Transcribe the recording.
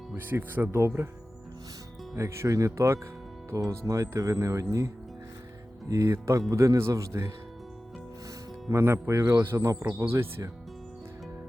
У всіх все добре. А якщо і не так, то знайте, ви не одні. І так буде не завжди. У мене з'явилася одна пропозиція.